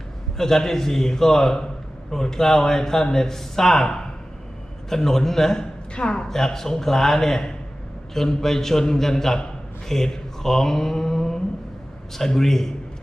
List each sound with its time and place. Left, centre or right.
0.3 s speech: centre
5.9 s speech: left
6.2 s speech: centre
9.9 s mantra: centre
12.1 s speech: centre